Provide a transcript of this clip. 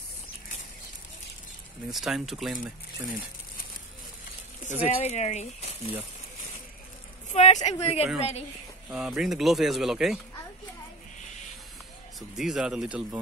I think it's time to clean it. Is it? It's Really dirty. Yeah. First, I'm gonna get ready. Bring the gloves as well, okay? Okay. So these are the little.